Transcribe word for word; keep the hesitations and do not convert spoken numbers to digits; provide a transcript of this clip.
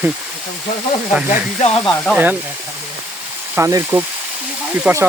পানির খুব পিপাসা।